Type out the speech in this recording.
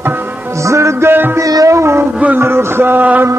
زړګی مې یو ګل رخان.